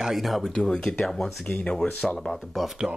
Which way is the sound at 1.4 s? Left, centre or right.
Left.